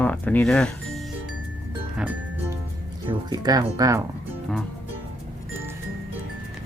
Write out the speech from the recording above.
ตัวนี้เด้อ ครับ 464969เนาะ